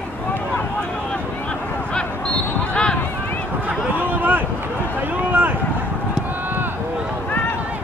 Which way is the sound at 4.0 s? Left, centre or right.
Right.